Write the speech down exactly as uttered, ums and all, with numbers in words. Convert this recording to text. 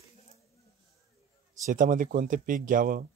शेतामध्ये कोणते पीक घ्यावं?